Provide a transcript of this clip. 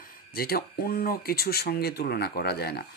যেটা অন্য কিছুর সঙ্গে তুলনা করা যায় না।